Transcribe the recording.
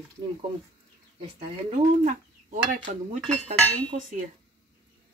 Miren cómo está en una hora y cuando mucho está bien cocida.